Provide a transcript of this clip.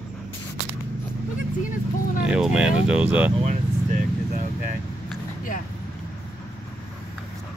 Look at Zena's pulling on The old man Mendoza. I wanted the stick. Is that okay? Yeah.